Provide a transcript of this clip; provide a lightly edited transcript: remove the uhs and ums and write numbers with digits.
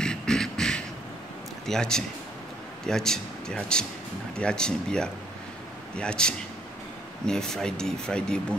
Adeɛ akye, adeɛ akye, adeɛ akye, na adeɛ akye bi a, adeɛ akye. Na yɛ Friday, Friday bɔ.